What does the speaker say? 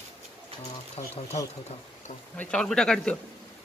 ହଁ, ଥାଉ ଥାଉ ଥାଉ ଥାଉ ଥାଉ। ଏଇ ଚର୍ବିଟା କାଟିଦିଅ।